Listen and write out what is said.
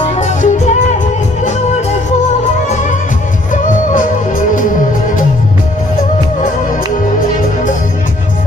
Today is beautiful.